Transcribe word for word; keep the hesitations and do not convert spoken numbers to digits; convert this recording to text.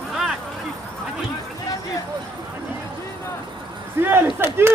Сели, садись!